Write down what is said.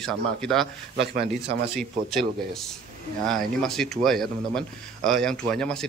Sama kita lagi mandiin sama si bocil guys. Nah, ini masih dua ya teman-teman. Yang duanya masih.